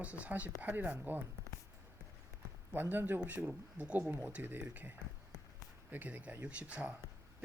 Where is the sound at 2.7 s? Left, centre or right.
Right.